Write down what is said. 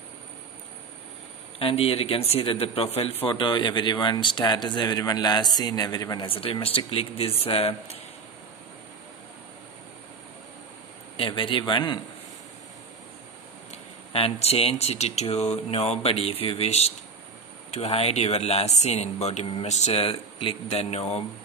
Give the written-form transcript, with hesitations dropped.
And here you can see that the profile photo, everyone, status, everyone, last seen, everyone, etc. You must click this everyone and change it to nobody. If you wish to hide your last seen in bottom, you must click the